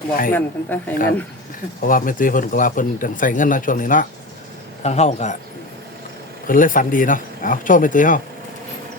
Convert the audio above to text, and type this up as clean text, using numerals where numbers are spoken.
บอกแม่นเพิ่นก็ให้แม่น เพราะว่าแม่ตุ้ยเพิ่นก็ว่าเพิ่นจังใส่เงินเนาะช่วงนี้เนาะ ทางเฮาก็ เพิ่นเลยฝันดีเนาะเอาโชว์แม่ตุ้ยเฮา